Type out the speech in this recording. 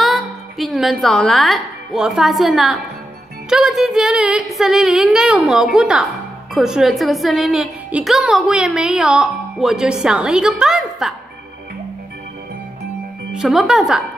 比你们早来。我发现呢，这个季节里森林里应该有蘑菇的，可是这个森林里一个蘑菇也没有。我就想了一个办法。什么办法？